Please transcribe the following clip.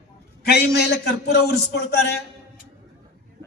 ಕೈ ಮೇಲೆ ಕರ್ಪೂರ ಉರಿಸ್ಕೊಳ್ತಾರೆ.